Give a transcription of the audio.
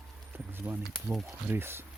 Так званий плов рис.